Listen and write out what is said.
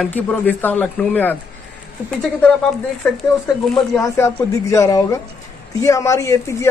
जानकीपुरम विस्तार लखनऊ में आते। तो पीछे की तरफ आप देख सकते हैं उसका गुम्बद यहाँ से आपको दिख जा रहा होगा। तो ये हमारी APJ